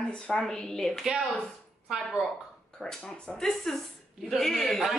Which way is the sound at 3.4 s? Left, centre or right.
Centre.